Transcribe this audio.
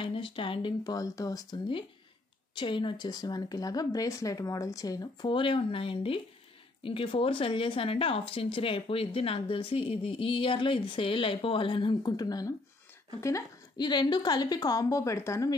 పైన స్టాండింగ్ పర్ల్తో వస్తుంది. చైన్ వచ్చేసి మనకి ఇలాగా bracelet model chain. 4 ఉన్నాయండి. ఇంక 4 సెల్ చేశానంటే హాఫ్ సెంచరీ అయిపోయిద్ది నాకు తెలిసి. ఇది ఈ ఇయర్లో ఇది సేల్ అయిపోవాలని అనుకుంటున్నాను. ఓకేనా? ఈ రెండు కలిపి కాంబో పెడతాను.